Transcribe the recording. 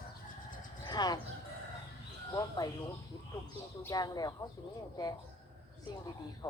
หากบ่ไปหลงผิดทุกสิ่งทุกอย่างแล้ว เฮาสิมีตั้งแต่สิ่งดีๆ เข้า